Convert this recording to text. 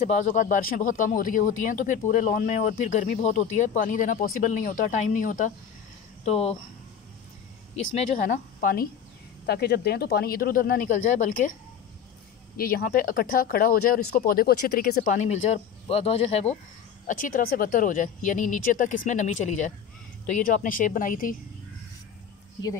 बाज़ औक़ात बारिशें बहुत कम हो रही होती हैं तो फिर पूरे लॉन में, और फिर गर्मी बहुत होती है, पानी देना पॉसिबल नहीं होता, टाइम नहीं होता। तो इसमें जो है ना पानी, ताकि जब दें तो पानी इधर उधर ना निकल जाए, बल्कि ये यहाँ पे इकट्ठा खड़ा हो जाए और इसको पौधे को अच्छे तरीके से पानी मिल जाए और पौधा जो है वो अच्छी तरह से बतर हो जाए, यानी नीचे तक इसमें नमी चली जाए। तो ये जो आपने शेप बनाई थी ये।